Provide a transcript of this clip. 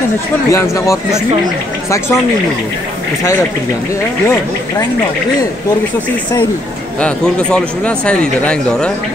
Bu ham shunaqa 60 ming, 80 mingmi bu? Bu sayrab turganda, ha? Yo'q, bu rangdor. To'rga solsangiz sayraydi. Ha, to'rga solish bilan sayraydi, rangdor, ha.